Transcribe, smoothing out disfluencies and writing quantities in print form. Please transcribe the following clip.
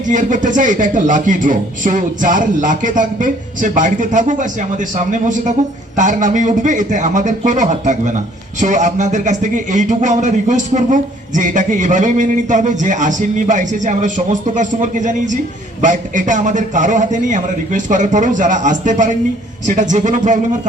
Clear করতে চাই, এটা একটা lucky draw. So যার লাকে থাকবে, সে বাড়িতে থাকুক আর সে আমাদের সামনে বসে থাকুক, তার নামেই উঠবে, এতে আমাদের কোনো হাত থাকবে না। সো আপনাদের কাছ থেকে এইটুকু আমরা রিকোয়েস্ট করব যে এটাকে এভাবেই মেনে নিতে হবে। যে আসেননি বা এসেছে, আমরা সমস্ত কাস্টমারকে জানিয়েছি, বাট এটা আমাদের কারো হাতে নেই। আমরা রিকোয়েস্ট করার পরেও যারা আসতে পারেননি, সেটা যে কোনো প্রবলেমের।